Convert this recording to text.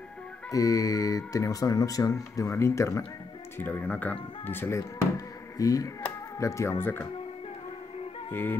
Tenemos también una opción de una linterna, si la vieron acá, dice LED, y la activamos de acá.